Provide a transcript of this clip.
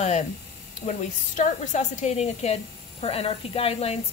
When we start resuscitating a kid per NRP guidelines,